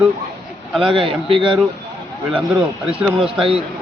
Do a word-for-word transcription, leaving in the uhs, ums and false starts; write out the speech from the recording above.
అలాగే ఎంపీ గారు వీళ్ళందరూ పరిశ్రమలు వస్తాయి.